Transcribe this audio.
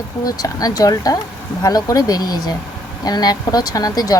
পুরো ছানার জলটা ভালো করে বেরিয়ে যায়, কেননা এক ফোঁটাও ছানাতে জল।